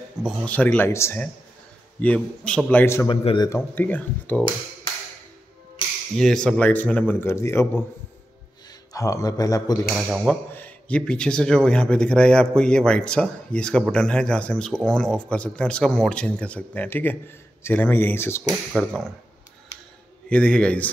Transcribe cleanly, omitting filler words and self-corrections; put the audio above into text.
बहुत सारी लाइट्स हैं, ये सब लाइट्स मैं बंद कर देता हूँ, ठीक है। तो ये सब लाइट्स मैंने बंद कर दी। अब हाँ, मैं पहले आपको दिखाना चाहूँगा, ये पीछे से जो यहाँ पे दिख रहा है आपको, ये वाइट सा, ये इसका बटन है जहाँ से हम इसको ऑन ऑफ कर सकते हैं और इसका मोड चेंज कर सकते हैं, ठीक है। चलिए मैं यहीं से इसको करता हूँ। ये देखिए गाइस।